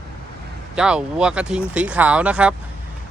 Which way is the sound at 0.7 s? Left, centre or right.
Centre.